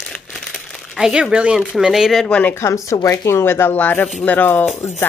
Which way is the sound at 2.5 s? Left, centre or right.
Left.